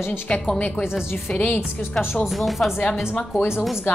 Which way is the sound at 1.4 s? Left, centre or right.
Left.